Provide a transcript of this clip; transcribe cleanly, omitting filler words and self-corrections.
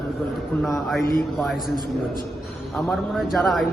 যতক্ষণ না I league বা আইএসএল শুরু হচ্ছে। আমার মনে হয় যারা আই